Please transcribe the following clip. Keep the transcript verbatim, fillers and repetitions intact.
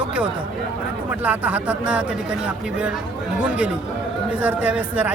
योग्य होतं, परंतु म्हटलं आता हातातनं त्या ठिकाणी आपली वेळ निघून गेली. तुम्ही जर त्यावेळेस जर.